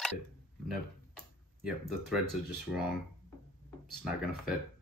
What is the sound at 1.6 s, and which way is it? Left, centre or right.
Speech, centre.